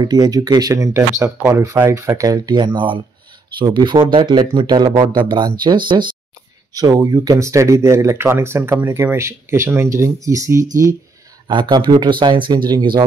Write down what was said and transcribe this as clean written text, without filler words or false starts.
Education in terms of qualified faculty and all. So before that, let me tell about the branches. So you can study their Electronics and Communication Engineering, ECE, Computer Science Engineering is